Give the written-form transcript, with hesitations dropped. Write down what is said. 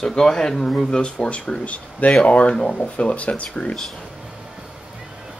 So go ahead and remove those 4 screws. They are normal Phillips head screws.